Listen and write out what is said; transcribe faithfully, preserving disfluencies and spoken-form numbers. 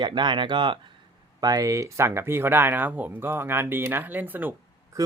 อยากได้นะก็ ไปสั่งกับพี่เขาได้นะครับผมก็งานดีนะเล่นสนุกคือ